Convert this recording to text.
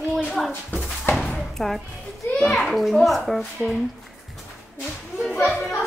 Так, спокойно, спокойно.